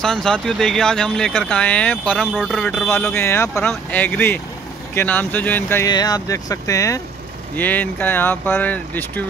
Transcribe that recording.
किसान साथियों देखिए, आज हम लेकर के आए हैं परम रोटर वेटर वालों के यहाँ, परम एग्री के नाम से जो इनका ये है, आप देख सकते हैं। ये इनका यहाँ पर।